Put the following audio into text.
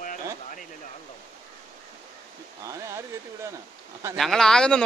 ആന ആര് കയറ്റി വിടാനാ? ഞങ്ങളാകുന്ന.